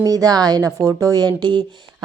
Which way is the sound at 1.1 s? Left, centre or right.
Right.